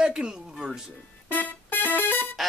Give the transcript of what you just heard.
Second version.